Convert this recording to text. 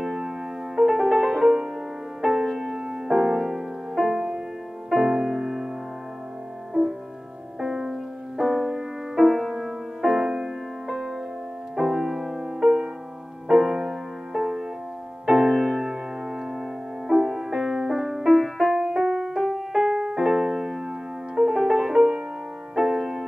(no speech)